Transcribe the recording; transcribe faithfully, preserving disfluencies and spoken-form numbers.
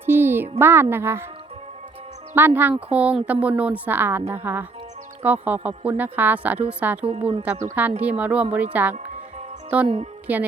ที่บ้านนะคะ บ้านทางโค้งตำบลโนนสะอาดนะคะ ก็ขอขอบคุณนะคะ สาธุสาธุบุญกับทุกท่านที่มาร่วมบริจาค ต้นเทียนใน